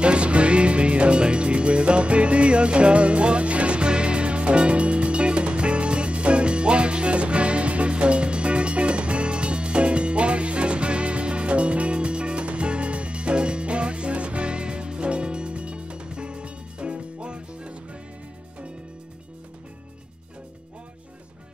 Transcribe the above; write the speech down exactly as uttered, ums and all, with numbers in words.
The screen, me and matey with our video show. Watch the screen. Watch the screen. Watch the screen. Watch the screen. Watch the screen. Watch the screen.